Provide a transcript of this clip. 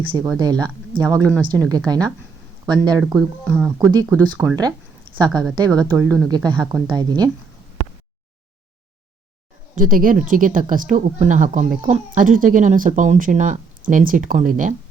ಸಿಗೋದೇ ಇಲ್ಲ. ಯಾವಾಗಲೂ ಅಷ್ಟೇ ನುಗ್ಗೆಕಾಯಿನ ಒಂದೆರಡು ಕುದಿ ಕುದಿಸ್ಕೊಂಡ್ರೆ ಸಾಕಾಗುತ್ತೆ. ಇವಾಗ ತೊಳೆದು ನುಗ್ಗೆಕಾಯಿ ಹಾಕ್ಕೊತಾ ಇದ್ದೀನಿ. ಜೊತೆಗೆ ರುಚಿಗೆ ತಕ್ಕಷ್ಟು ಉಪ್ಪನ್ನು ಹಾಕ್ಕೊಬೇಕು. ಅದ್ರ ಜೊತೆಗೆ ನಾನು ಸ್ವಲ್ಪ ಹುಣಸೆಹಣ್ಣ ನೆನೆಸಿಟ್ಕೊಂಡಿದ್ದೆ.